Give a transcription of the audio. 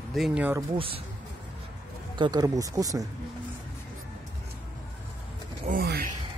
Дыня, арбуз. Как арбуз? Вкусный? Ой.